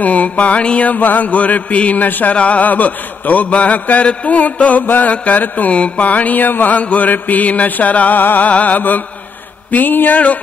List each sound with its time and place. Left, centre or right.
0.0 s mantra: left
0.9 s mantra: left
2.3 s mantra: left
4.8 s mantra: left
5.1 s mantra: left
8.2 s mantra: left
8.5 s mantra: left
10.1 s mantra: left